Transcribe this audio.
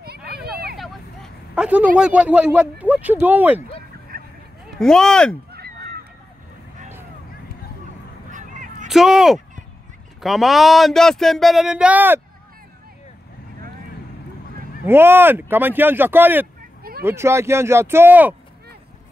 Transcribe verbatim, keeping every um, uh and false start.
I don't know what that was. I don't know what what what what what you doing. One, two. Come on, Dustin, better than that. One. Come on, Kendra, call it. Good try, Kendra. Two.